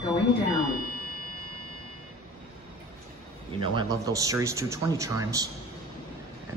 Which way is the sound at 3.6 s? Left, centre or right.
Centre.